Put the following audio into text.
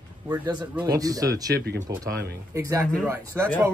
Where it doesn't really do that. Once it's to the chip, you can pull timing. Exactly right. So that's why.